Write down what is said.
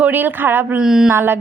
শরীর খারাপ না।